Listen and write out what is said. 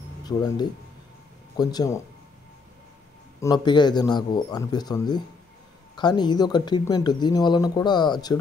చూడండి, కొంచెం నొప్పిగా అయితే నాకు అనిపిస్తుంది. కానీ ఇది ఒక ట్రీట్మెంట్, దీని వలన కూడా చెడు.